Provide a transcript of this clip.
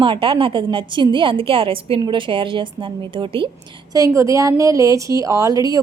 నాకు అది నచ్చింది, అందుకే ఆ రెసిపీని కూడా షేర్ చేస్తున్నాను మీతోటి. సో ఇంక ఉదయాన్నే లేచి ఆల్రెడీ.